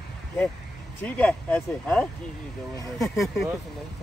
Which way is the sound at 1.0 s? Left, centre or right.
Centre.